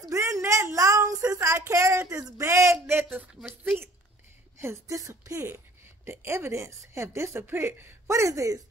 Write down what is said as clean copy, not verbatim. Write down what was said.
It's been that long since I carried this bag that the receipt has disappeared. The evidence have disappeared. What is this?